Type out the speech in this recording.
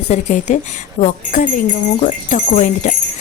సరికి అయితే ఒక్క లింగము తక్కువైందిట.